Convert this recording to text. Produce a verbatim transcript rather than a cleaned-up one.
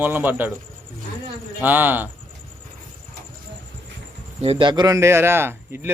మూలన పడ్డాడు. ఆ. నీ దగ్గరుండి అరా ఇడ్లీ.